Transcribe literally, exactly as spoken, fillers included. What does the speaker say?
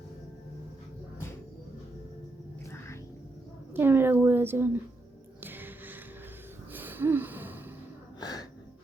Camera ঘুরে গেছে ওখানে।